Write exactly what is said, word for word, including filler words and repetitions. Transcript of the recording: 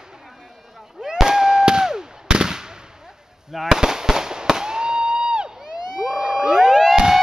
Nice.